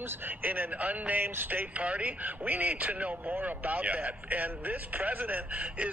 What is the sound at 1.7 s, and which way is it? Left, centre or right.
Speech, right.